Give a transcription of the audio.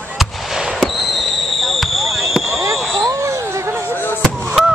They're falling. They're gonna hit.